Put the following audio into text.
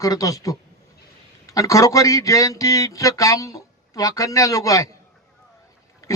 करत असतो आणि खरोखर ही जयंतीचं काम वाखणण्याजोगं आहे.